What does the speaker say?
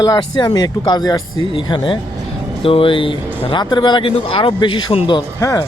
আসছি, আমি একটু কাজে আসছি এখানে। তো এই রাতের বেলা কিন্তু আরও বেশি সুন্দর, হ্যাঁ।